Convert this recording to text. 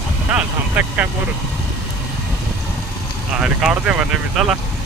काय थांबताय काय पोरं? अरे काढते म्हणे मी, चला.